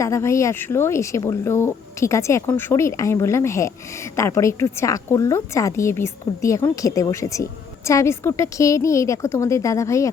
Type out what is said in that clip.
দাদাভাই আসলো, এসে বলল ঠিক আছে এখন শরীর? আমি বললাম হ্যাঁ। তারপরে একটু চা করলো, চা দিয়ে বিস্কুট দিয়ে এখন খেতে বসেছি। চা বিস্কুটটা খেয়ে নিয়ে এই দেখো তোমাদের দাদাভাই।